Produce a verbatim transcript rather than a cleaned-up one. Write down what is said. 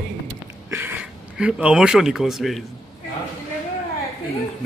I almost showed Nicole's face. Huh?